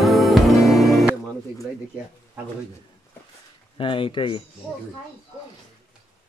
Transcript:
মানুষ এগুলাই দেখে পাগল হয়ে যায়। হ্যাঁ, এটাই।